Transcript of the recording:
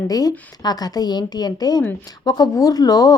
ఆ కథ ఏంటి అంటే, ఒక ఊర్లో.